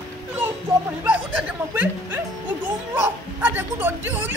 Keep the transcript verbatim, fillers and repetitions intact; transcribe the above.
Kí ló sọ ọmọ yìí báyìí? Ó tẹ̀sẹ̀ mọ̀ pé òjò ń rọ̀, àtẹ̀kùtọ̀ dé orí.